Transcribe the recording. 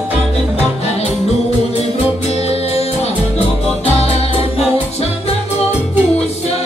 Ay, no problema. Ay, mucha na pusha.